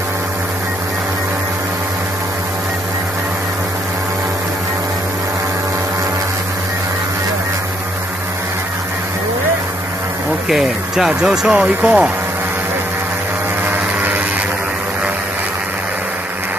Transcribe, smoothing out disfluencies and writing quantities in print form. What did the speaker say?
OK。じゃあ上昇行こう。